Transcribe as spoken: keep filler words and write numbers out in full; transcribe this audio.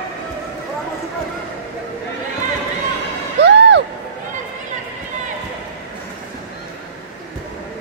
Woo!